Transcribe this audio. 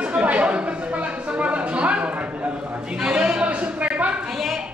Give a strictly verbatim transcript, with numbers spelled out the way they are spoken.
Sa kabayo, sa pala, sa pala, naman. Ay, pala siya tripod. Aye.